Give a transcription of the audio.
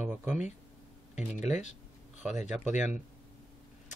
Nuevo cómic en inglés. Joder, ya podían.